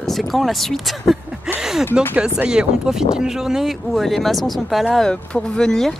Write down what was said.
C'est quand la suite? Donc ça y est, on profite d'une journée où les maçons sont pas là pour venir.